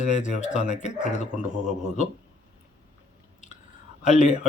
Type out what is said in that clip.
ದೇವಸ್ಥಾನಕ್ಕೆ ತೆಗೆದುಕೊಂಡು ಹೋಗಬಹುದು. ಅಲ್ಲಿ.